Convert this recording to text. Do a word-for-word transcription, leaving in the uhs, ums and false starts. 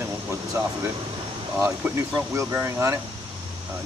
Was off of it. Uh, he put new front wheel bearing on it. Uh,